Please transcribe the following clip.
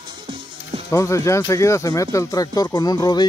Entonces ya enseguida se mete el tractor con un rodillo.